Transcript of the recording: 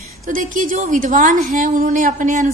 तो देखिए, जो विद्वान हैं उन्होंने अपने